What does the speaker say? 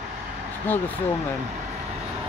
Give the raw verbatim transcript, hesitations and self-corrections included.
It's not a filming.